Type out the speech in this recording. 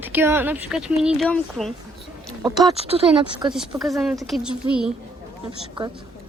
Takiego na przykład mini domku. O, patrz, tutaj na przykład jest pokazane takie drzwi. Na przykład.